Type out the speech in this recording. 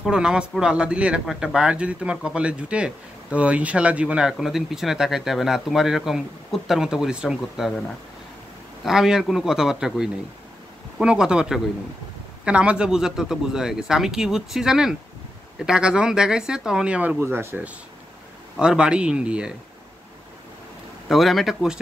পড়ো, নামাজ পড়ো, আল্লাহ দিলে এরকম একটা বায়ার যদি তোমার কপালে জুটে তো ইনশাল্লাহ জীবনে আর কোনোদিন পিছনে তাকাইতে হবে না, তোমার এরকম কুত্তার মতো পরিশ্রম করতে হবে না। তা আমি আর কোনো কথাবার্তা কই নাই, কোনো কথাবার্তা কই নাই, কারণ আমার যা বোঝার তত বোঝা হয়ে গেছে। আমি কি বুঝছি জানেন? এ টাকা যখন দেখাইছে তখনই আমার বোঝা শেষ। ওর বাড়ি ইন্ডিয়ায়। তা ওর আমি একটা কোশ্চেন।